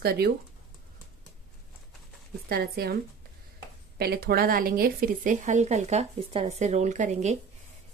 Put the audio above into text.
कर रही हूँ। इस तरह से हम पहले थोड़ा डालेंगे, फिर इसे हल्का हल्का इस तरह से रोल करेंगे।